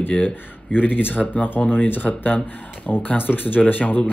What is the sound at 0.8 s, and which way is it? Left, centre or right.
Speech, left.